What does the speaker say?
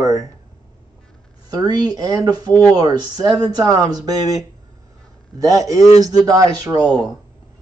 3 and a 4. 7 times, baby. That is the dice roll.